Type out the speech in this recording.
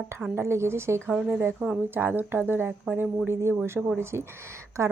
ঠান্ডা লেগেছে, সেই কারণে দেখো আমি চাদর টাদর একবারে মুড়ি দিয়ে বসে পড়েছি। কারণ।